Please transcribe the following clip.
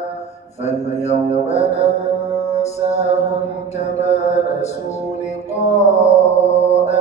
فاليوم ننساهم كما نسوا لقاء.